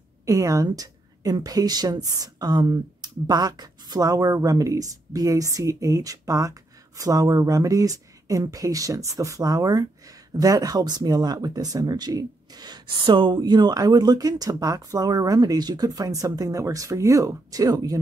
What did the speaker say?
And Impatiens Bach Flower Remedies, B-A-C-H, Bach Flower Remedies, Impatiens, the flower. That helps me a lot with this energy. So, you know, I would look into Bach flower remedies. You could find something that works for you too.